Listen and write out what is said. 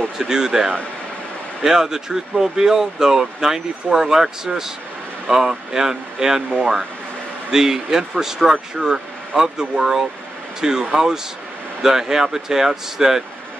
To do that. Yeah, the Truthmobile, the 94 Lexus, and more. The infrastructure of the world to house the habitats that